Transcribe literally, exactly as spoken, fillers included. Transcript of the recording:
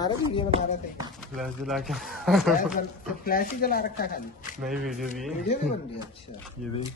Video बना रहे थे। फ्लैश जला के। फ्लैश ही जला रखा है खाली। नहीं, वीडियो भी है। वीडियो भी बन रही है। अच्छा। ये देख।